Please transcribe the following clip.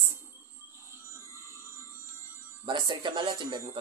Bár ezt szerintem már lehet, hogy megmutattam.